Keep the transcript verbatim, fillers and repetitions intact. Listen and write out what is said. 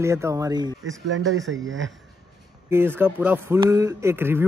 लिए तो हमारी स्प्लेंडर ही सही है। कि इसका पूरा फुल एक रिव्यू।